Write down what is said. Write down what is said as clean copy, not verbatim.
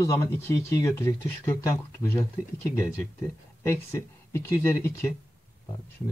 Zaman 2 2'yi götürecekti. Şu kökten kurtulacaktı. 2 gelecekti. Eksi 2 üzeri 2. Bak şunu.